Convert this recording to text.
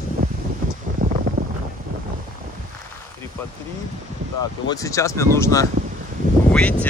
3 по 3. Так, и вот сейчас мне нужно выйти.